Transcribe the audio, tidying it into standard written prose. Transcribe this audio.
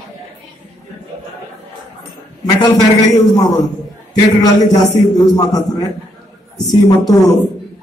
Metal ಫೈರ್ಗಳಿಗೆ use ಮಾಡ್ಬೋದು. ಥಿಯೇಟರ್ಗಳಲ್ಲಿ ಜಾಸ್ತಿ use ಮಾಡ್ತಾ ಇರ್ತಾರೆ. ಸಿ ಮತ್ತು.